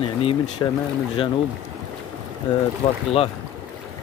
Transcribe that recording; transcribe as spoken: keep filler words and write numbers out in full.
يعني من الشمال من الجنوب، آه تبارك الله.